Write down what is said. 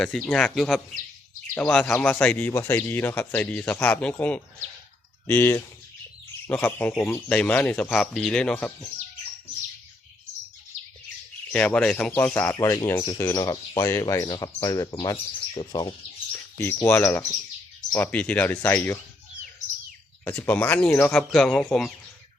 ก็สิยากอยู่ครับ แต่ว่าถามว่าใส่ดีบ่ใส่ดีเนาะครับใส่ดีสภาพยังคง ดี เนาะครับของผมได้มานี่สภาพดีเลยเนาะครับ แค่ว่าได้ทำความสะอาดว่าได้อหย่างซื่อๆเนาะครับปล่อยไว้เนาะครับปล่อยไว้ประมาณเกือบ2 ปีกว่าแล้วล่ะ เพราะว่าปีที่แล้วได้ใส่อยู่ ก็สิประมาณนี้เนาะครับ เครื่องของผม